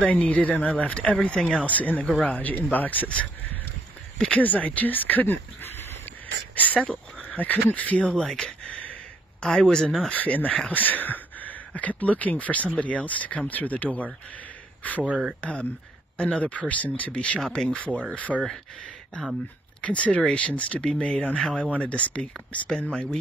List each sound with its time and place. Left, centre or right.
0.0 s speech: left
1.6 s speech: left
4.3 s speech: left
6.5 s speech: left
8.1 s speech: centre
10.1 s speech: left
19.8 s speech: left
21.0 s speech: centre